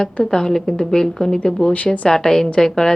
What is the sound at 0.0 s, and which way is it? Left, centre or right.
Speech, centre.